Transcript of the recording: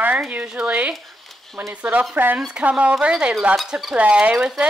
Usually. When his little friends come over, they love to play with it.